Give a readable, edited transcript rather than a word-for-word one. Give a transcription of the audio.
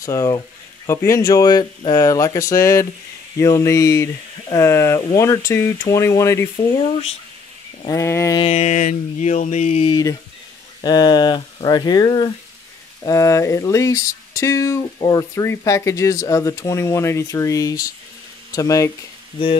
So hope you enjoy it. Like I said, you'll need one or two 2184s, and you'll need right here at least 2 or 3 packages of the 2183s to make this.